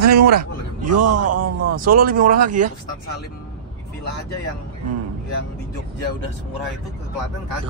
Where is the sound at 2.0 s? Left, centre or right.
Right.